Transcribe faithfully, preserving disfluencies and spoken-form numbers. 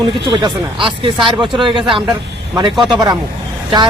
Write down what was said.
কোনো কিছু কইতাছে না। আজকে চার বছর হয়ে গেছে, আমরা মানে কতবার আমু চার।